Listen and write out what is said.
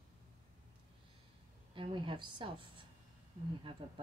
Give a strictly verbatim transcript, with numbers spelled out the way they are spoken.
And we have self. We have a